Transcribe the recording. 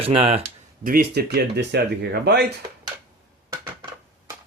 На 250 ГБ.